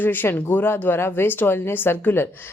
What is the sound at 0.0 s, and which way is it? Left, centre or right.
A woman's voice, left.